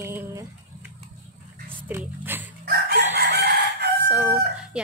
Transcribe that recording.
Street. So, yan.